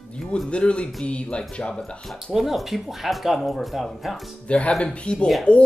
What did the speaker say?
You would literally be like Jabba the Hutt. Well, no, people have gotten over 1,000 pounds. There have been people